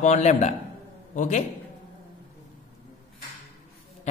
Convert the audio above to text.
Upon lambda. Okay.